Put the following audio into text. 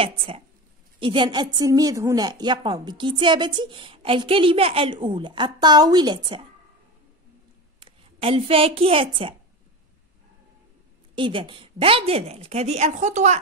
إذن التلميذ هنا يقوم بكتابة الكلمة الأولى الطاولة، الفاكهة. إذن بعد ذلك هذه الخطوة.